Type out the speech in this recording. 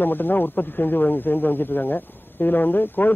மட்டும்தான் உற்பத்தி செஞ்சு வந்துட்டு இருக்காங்க. இதில் வந்து கோயில்.